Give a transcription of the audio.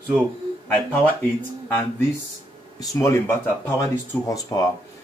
So I power it, and this small inverter power this 2 horsepower.